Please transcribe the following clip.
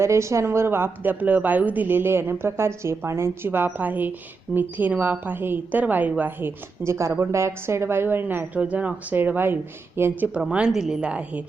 रेषांवर वाफ आपलं वायू दिलेले अनेक प्रकारचे, पाण्याची वाफ आहे, मिथेन वाफ आहे, इतर वायू आहे, म्हणजे कार्बन डायऑक्साईड वायू आणि नायट्रोजन ऑक्साईड वायू यांचे प्रमाण दिलेलं आहे.